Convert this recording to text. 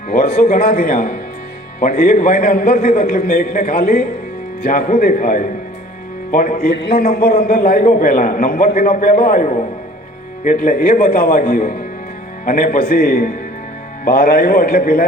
વર્ષો ઘણા થયા, પણ એક ભાઈને અંદરથી તકલીફ ને એકને ખાલી ઝાંખું દેખાય. પણ એકનો નંબર અંદર લાગ્યો, પહેલા નંબર તેનો પહેલો આવ્યો એટલે એ બતાવવા ગયો અને પછી બહાર આવ્યો એટલે પેલા.